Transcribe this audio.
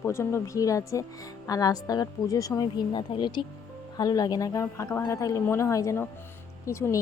প্রচণ্ড ভিড় আছে। আর রাস্তাঘাট পুজোর সময় ভিড় না থাকলে ঠিক ভালো লাগে না, কারণ ফাঁকা ফাঁকা থাকলে মনে হয় যেন কিছু নেই।